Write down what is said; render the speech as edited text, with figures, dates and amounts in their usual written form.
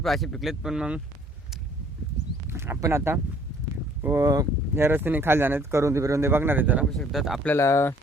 असे पिकलेत, पण मग आपण आता या रस्त्याने खाली जाण्यात करून बिरून बघणार आहे जरा. बघू शकतात आपल्याला.